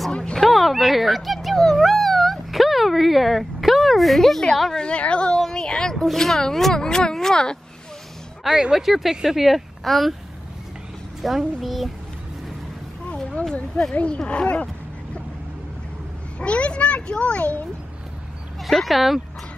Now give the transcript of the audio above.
Come over here. I can do it wrong. Come over here. Come over here. Get down from there, little man. All right, what's your pick, Sophia? It's going to be. Hey, He was not joined. She'll come.